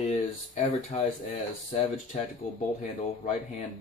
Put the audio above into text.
Is advertised as Savage Tactical Bolt Handle Right Hand.